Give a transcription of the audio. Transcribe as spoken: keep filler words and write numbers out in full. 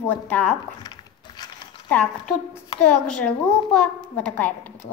Вот так. Так, тут также лупа. Вот такая вот.